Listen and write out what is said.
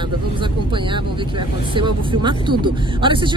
Vamos acompanhar, vamos ver o que vai acontecer. Eu vou filmar tudo. A hora que você